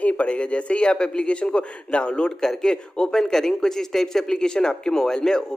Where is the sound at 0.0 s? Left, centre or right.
Left.